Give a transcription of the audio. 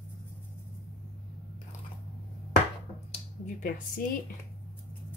Du persil.